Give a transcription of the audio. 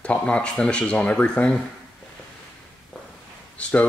Top-notch finishes on everything. Stove.